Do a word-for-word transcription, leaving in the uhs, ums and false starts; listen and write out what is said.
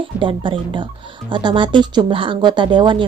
dan Perindo. Otomatis jumlah anggota dewan yang